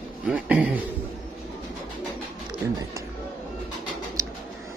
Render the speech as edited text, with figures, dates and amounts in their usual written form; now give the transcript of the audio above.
ये देखिए।